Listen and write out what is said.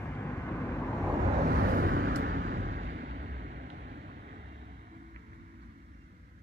(no speech)